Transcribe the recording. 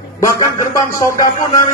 Bahkan gerbang surga pun.